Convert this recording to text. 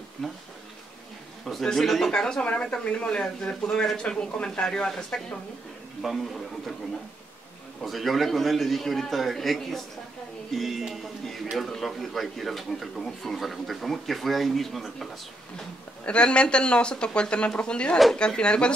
Nada. O sea, si lo tocaron someramente, mínimo le pudo haber hecho algún comentario al respecto, ¿no? Vámonos a la Junta del Común. O sea, yo hablé con él, le dije ahorita X, y vio el reloj y dijo, hay que ir a la Junta del Común. Fuimos a la Junta del Común, que fue ahí mismo en el Palacio. Realmente no se tocó el tema en profundidad, que al final de cuentas.